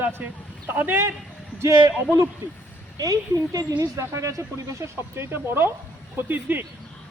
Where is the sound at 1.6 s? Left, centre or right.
Right.